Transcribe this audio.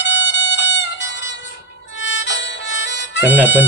สำหรับ